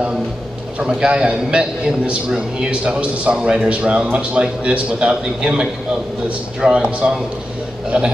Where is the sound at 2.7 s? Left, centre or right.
Right.